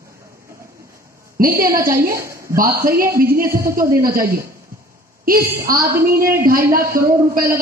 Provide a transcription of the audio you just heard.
नहीं देना चाहिए, बात सही है, बिजनेस है तो क्यों देना चाहिए। इस आदमी ने 2.5 लाख करोड़ रुपए लगा।